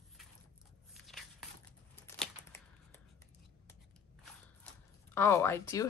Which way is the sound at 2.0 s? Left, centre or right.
Centre.